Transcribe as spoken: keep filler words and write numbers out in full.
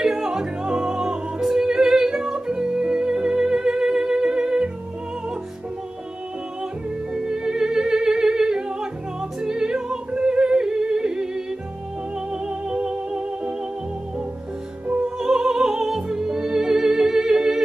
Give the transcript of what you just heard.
Gratia plena, Maria, gratia plena. Ave.